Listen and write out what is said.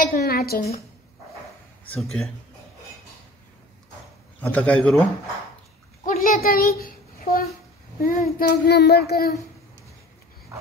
Like matching. Okay, आता काय करू? कुठले तरी फोन नंबर.